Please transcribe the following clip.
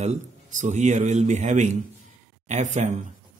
So here we will be having Fm.